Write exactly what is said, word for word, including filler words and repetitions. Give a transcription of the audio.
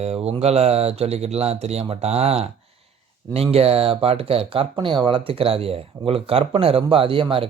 உங்களை சொல்லிக்கிட்டுலாம் தெரிய மாட்டான். நீங்கள் பாட்டுக்க கற்பனையை வளர்த்துக்கிறாதீங்க. உங்களுக்கு கற்பனை ரொம்ப அதிகமாக.